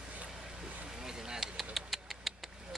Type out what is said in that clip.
No me dice nada si le toca.